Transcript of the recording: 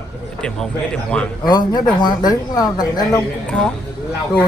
Nhất điểm hồng, nhất điểm hoàng. Nhất điểm hoàng đấy cũng là dạng đen lông cũng có. Rồi.